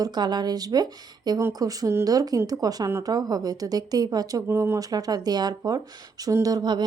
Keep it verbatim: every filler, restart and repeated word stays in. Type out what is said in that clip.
Colour আসবে এবং খুব সুন্দর কিন্তু কষানোটাও হবে। তো দেখতেই পাচ্ছ, গুঁড়ো মশলাটা দেওয়ার পর সুন্দরভাবে।